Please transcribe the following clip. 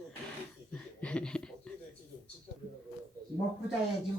먹고 자야지.